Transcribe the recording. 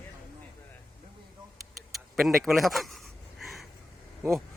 เป็นเด็กไปเลยครับ โอ้